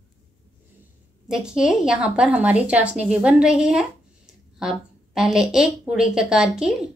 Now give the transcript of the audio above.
देखिए यहाँ पर हमारी चाशनी भी बन रही है। अब पहले एक पूड़ी के आकार की।